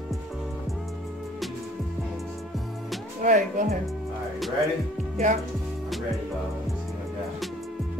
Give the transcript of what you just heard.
All right, go ahead. All right, you ready? Yeah. I'm ready, y'all. Let me see what I got.